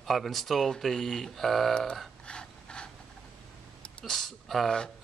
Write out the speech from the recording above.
I've installed the